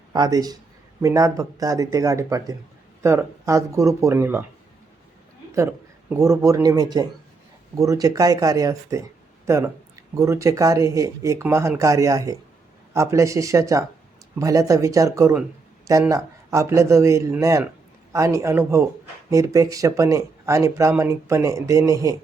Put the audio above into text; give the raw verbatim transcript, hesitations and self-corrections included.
आदेश. मी नाथ भक्त आदित्य गाडे पाटील. तर आज गुरुपौर्णिमा. तर गुरुपौर्णिमेचे गुरुचे काय कार्य असते? तर गुरुचे कार्य हे एक महान कार्य आहे. आपल्या शिष्याच्या भल्याचा विचार करून त्यांना आपल्याजवळील ज्ञान आणि अनुभव निरपेक्षपणे आणि प्रामाणिकपणे देणे हे.